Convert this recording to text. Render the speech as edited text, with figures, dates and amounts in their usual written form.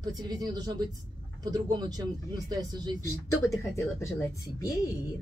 По телевидению должно быть по-другому, чем в настоящей жизни. Что бы ты хотела пожелать себе и